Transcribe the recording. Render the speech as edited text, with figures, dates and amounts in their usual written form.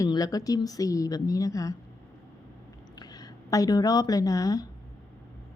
1แล้วก็จิ้ม 4 แบบนี้นะคะ ไปโดยรอบเลยนะ